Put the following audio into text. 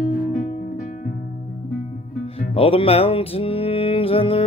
All the mountains and the